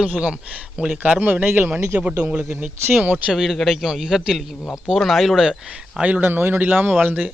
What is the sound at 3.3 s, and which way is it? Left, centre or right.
A man's voice, centre.